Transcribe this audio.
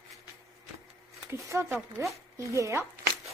비싸다고요? 이게요?